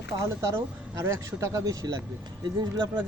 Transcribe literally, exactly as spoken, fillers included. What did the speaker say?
তাহলে তারও আরও একশো টাকা বেশি লাগবে। এই জিনিসগুলো আপনারা।